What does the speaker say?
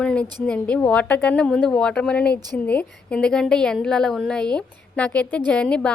Melon ఇచ్చిందండి. Water కన్నా ముందు water melon ఇచ్చింది, ఎందుకంటే ఎండలు అలా ఉన్నాయి. నాకైతే జర్నీ బాగా.